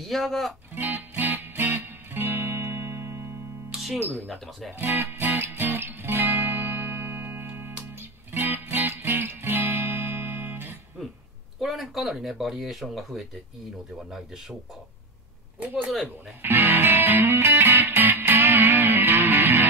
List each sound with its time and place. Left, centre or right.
0.0 s speech: centre
0.7 s music: right
3.7 s music: centre
4.3 s speech: centre
4.7 s music: right
11.6 s speech: centre
15.6 s speech: right
16.4 s music: right